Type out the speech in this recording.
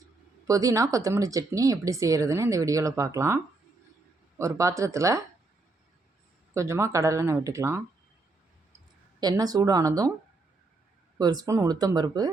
புதினா கொத்தமல்லி சட்னி எப்படி செய்கிறதுன்னு இந்த வீடியோவில் பார்க்கலாம். ஒரு பாத்திரத்தில் கொஞ்சமாக கடலெண்ணெய் விட்டுக்கலாம். எண்ணெய் சூடானதும் ஒரு ஸ்பூன் உளுத்தம்பருப்பு.